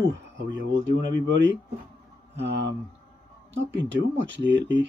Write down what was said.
How are you all doing, everybody? Not been doing much lately.